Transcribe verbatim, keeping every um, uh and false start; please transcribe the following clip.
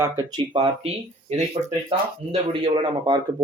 கட்சி பார்ட்டி. இதை பற்றி தான் இந்த வீடியோவில் நம்ம பார்க்க.